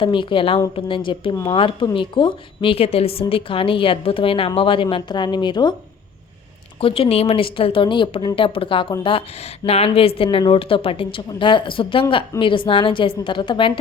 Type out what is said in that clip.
మీకు ఎలా ఉంటుందని చెప్పి మార్పు మీకే తెలుస్తుంది. కానీ ఈ అద్భుతమైన అమ్మవారి మంత్రాన్ని మీరు కొంచెం నియమనిష్టలతోని ఎప్పుడంటే అప్పుడు కాకుండా నాన్ వెజ్ తిన్న నోటితో పట్టించకుండా శుద్ధంగా మీరు స్నానం చేసిన తర్వాత వెంటనే.